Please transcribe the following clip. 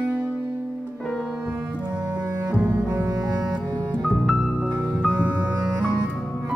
(no speech)